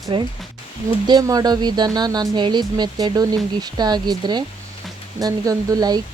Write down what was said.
Friend, ಮುದ್ದೆ ಮಾಡೋ ವಿಧಾನ ನಾನು ಹೇಳಿದ ಮೆಥಡು ನಿಮ್ಗೆ ಇಷ್ಟ ಆಗಿದ್ದರೆ ನನಗೊಂದು ಲೈಕ್.